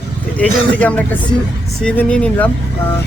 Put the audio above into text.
তো এইখান থেকে আমরা একটা সিএনজি নিয়ে নিলাম।